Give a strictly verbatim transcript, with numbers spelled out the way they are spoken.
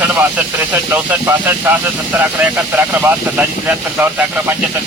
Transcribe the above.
बासष्ट, त्रेसष्ट, चौसष्ट, पासष्ट, सहासष्ट, सत्तर, अकरा एकाहत्तर, अकरा बहात्तर, दहा त्र्याहत्तर, चौऱ्याहत्तर, अकरा पंच्याहत्तर.